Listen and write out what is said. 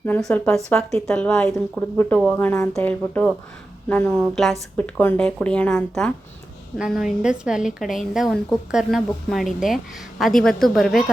ನನಗೆ ಸ್ವಲ್ಪ ಹಸ್ವಾಗ್ತಿತ್ತಲ್ವ, ಇದನ್ನು ಕುಡಿದ್ಬಿಟ್ಟು ಹೋಗೋಣ ಅಂತ ಹೇಳ್ಬಿಟ್ಟು ನಾನು ಗ್ಲಾಸ್ಗೆ ಬಿಟ್ಕೊಂಡೆ ಕುಡಿಯೋಣ ಅಂತ. ನಾನು ಇಂಡಸ್ ವ್ಯಾಲಿ ಕಡೆಯಿಂದ ಒಂದು ಕುಕ್ಕರ್ನ ಬುಕ್ ಮಾಡಿದ್ದೆ. ಅದಿವತ್ತು ಬರಬೇಕಾ.